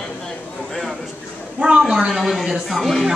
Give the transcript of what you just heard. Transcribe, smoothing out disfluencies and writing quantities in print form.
We're all learning a little bit of something tonight.